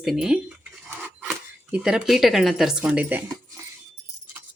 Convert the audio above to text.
ಈ ಥರ ಪೀಠಗಳನ್ನ ತರಿಸ್ಕೊಂಡಿದ್ದೆ.